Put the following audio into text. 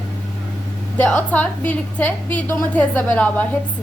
De atar birlikte bir domatesle beraber hepsini.